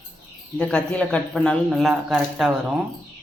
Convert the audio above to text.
இந்த கத்தியில் கட் பண்ணாலும் நல்லா கரெக்டாக வரும்.